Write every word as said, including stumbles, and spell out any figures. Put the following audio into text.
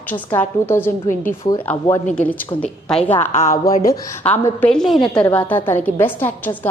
యాక్ట్రెస్గా two thousand twenty four అవార్డుని గెలుచుకుంది. పైగా ఆ అవార్డు ఆమె పెళ్ళైన తర్వాత తనకి బెస్ట్ యాక్ట్రెస్గా.